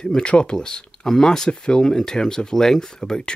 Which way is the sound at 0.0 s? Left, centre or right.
Left.